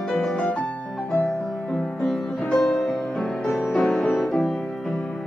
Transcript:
(no speech)